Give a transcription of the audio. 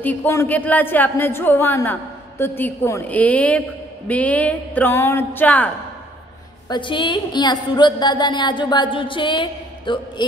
ત્રિકોણ કેટલા છે આપને જોવાના? તો ત્રિકોણ 1, 2, 3, 4. પછી અહીંયા સુરત દાદાની આજુબાજુ છે તો.